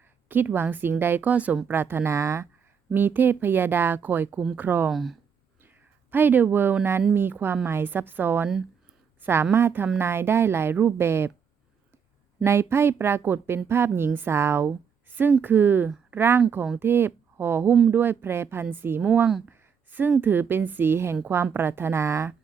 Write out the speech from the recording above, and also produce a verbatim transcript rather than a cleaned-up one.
คิดหวังสิ่งใดก็สมปรารถนา มีเทพยดาคอยคุ้มครอง ไพ่ The World นั้นมีความหมายซับซ้อน สามารถทำนายได้หลายรูปแบบ ในไพ่ปรากฏเป็นภาพหญิงสาว ซึ่งคือร่างของเทพห่อหุ้มด้วยแพรพรรณสีม่วง ซึ่งถือเป็นสีแห่งความปรารถนา